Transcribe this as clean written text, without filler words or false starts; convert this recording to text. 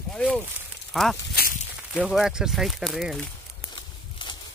हाँ देखो एक्सरसाइज कर रहे हैं अभी।